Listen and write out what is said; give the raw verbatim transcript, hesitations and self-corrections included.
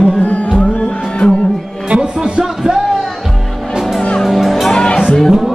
Posso chanter?